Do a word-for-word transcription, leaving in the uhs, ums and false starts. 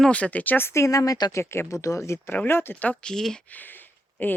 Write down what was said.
Вносити частинами, так як я буду відправляти, так і.